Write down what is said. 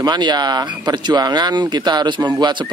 Cuman ya perjuangan kita harus membuat.